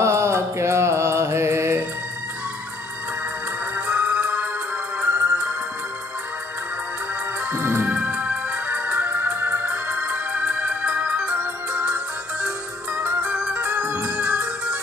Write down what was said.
क्या है।